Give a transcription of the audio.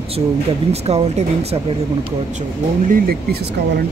ఇంకా వింగ్స్ కావాలంటే వింగ్స్ సపరేట్గా కొనుక్కోవచ్చు. Only leg pieces కావాలంటే.